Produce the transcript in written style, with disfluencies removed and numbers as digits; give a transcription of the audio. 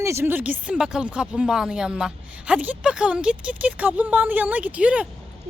Anneciğim dur gitsin bakalım kaplumbağanın yanına. Hadi git bakalım, git git git kaplumbağanın yanına git, yürü.